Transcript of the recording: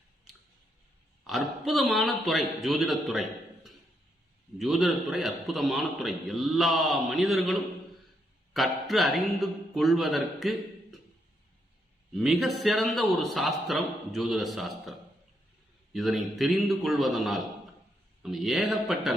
அற்புதமான துறை ஜோதிடத்துறை. ஜோதிடத்துறை அற்புதமான துறை. எல்லா மனிதர்களும் கற்று அறிந்து கொள்வதற்கு மிக சிறந்த ஒரு சாஸ்திரம் ஜோதிட சாஸ்திரம். இதனை தெரிந்து கொள்வதனால் நம்ம ஏகப்பட்ட